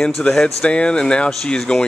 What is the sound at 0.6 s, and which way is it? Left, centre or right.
Speech, left.